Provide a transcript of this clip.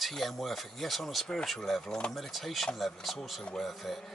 TM worth it? Yes, on a spiritual level, on a meditation level, it's also worth it.